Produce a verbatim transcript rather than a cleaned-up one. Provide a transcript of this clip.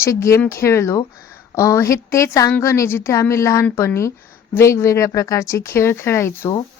Game खेळलो. हे तेच अंगण आहे जिथे आम्ही लहानपणी वेगवेगळ्या प्रकारचे खेळ खेळायचो.